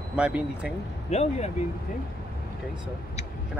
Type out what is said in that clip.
Am I being detained? No, you're not being detained. Okay, so can